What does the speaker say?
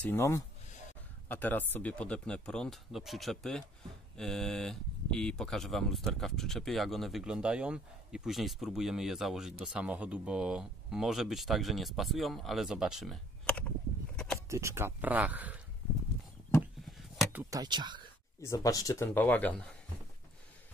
A teraz sobie podepnę prąd do przyczepy i pokażę Wam lusterka w przyczepie, jak one wyglądają, i później spróbujemy je założyć do samochodu, bo może być tak, że nie spasują, ale zobaczymy. Wtyczka prach. Tutaj ciach. I zobaczcie ten bałagan.